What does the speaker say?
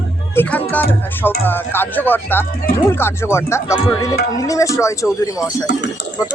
এখানকার কার্যকর্তা, মূল কার্যকর্তা ডক্টর নীলিমেশ রয় চৌধুরী মহাশয়।